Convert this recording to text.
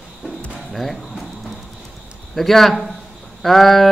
Đấy. Được chưa?